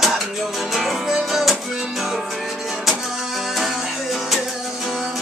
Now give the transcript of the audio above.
I'm going over and over and over it in my head.